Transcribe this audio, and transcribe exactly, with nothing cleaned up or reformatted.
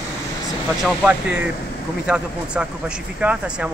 Facciamo parte del Comitato Ponsacco Pacificata, siamo